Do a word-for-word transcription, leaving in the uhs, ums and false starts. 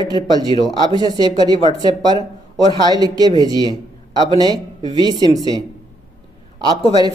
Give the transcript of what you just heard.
Triple zero. आप इसे save करिए व्हाट्सएप पर और हाई लिख के भेजिए अपने we SIM से। आपको वेरीफाई।